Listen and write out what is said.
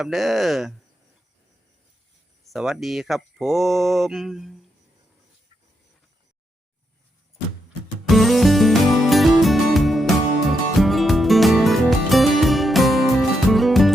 เด้อ สวัสดีครับผม